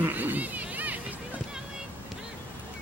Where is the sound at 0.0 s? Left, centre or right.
Right.